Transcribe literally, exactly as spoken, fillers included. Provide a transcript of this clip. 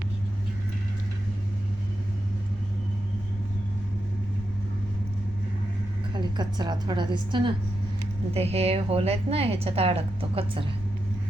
खाली कचरा थोडा दिसतो ना, ते हे होल आहेत ना, ह्याच्यात अडकतो कचरा.